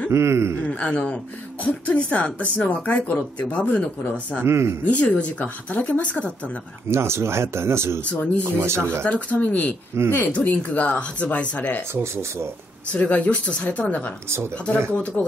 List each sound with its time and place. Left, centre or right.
0.1 s speech: right
0.7 s speech: centre
4.5 s speech: right
4.8 s speech: left
6.9 s speech: right
8.0 s speech: left
8.5 s speech: right
9.0 s speech: left
11.9 s speech: right
12.9 s speech: left